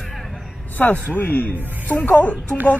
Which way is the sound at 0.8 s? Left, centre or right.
Left.